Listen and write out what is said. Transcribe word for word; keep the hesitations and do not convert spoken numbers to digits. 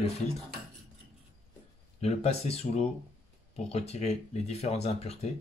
Le filtre, de le passer sous l'eau pour retirer les différentes impuretés.